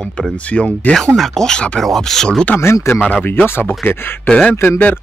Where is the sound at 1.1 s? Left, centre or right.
Centre.